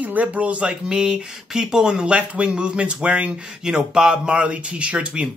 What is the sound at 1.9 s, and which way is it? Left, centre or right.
Speech, right.